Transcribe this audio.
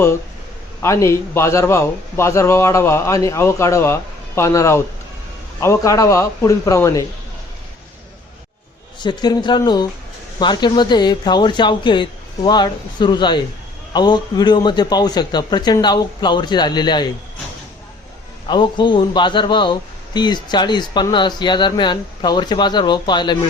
आणि बाजारभाव, बाजारभाव आढावा आणि आवक आढावा पाहणार आहोत. आवक आढावा पुढीलप्रमाणे. शेतकरी मित्रांनो, मार्केटमध्ये फ्लावरच्या आवकेत वाढ सुरूच आहे. आवक व्हिडिओमध्ये पाहू शकता, प्रचंड आवक फ्लावरची झालेली आहे. आवक होऊन बाजारभाव 30, 40, 50 या दरम्यान फ्लावरचे बाजारभाव पाहायला मिळत.